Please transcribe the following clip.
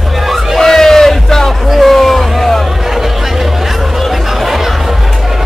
Eita porra!